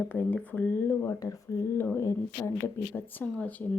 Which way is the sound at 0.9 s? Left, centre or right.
Left.